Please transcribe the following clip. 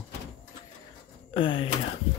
哎呀。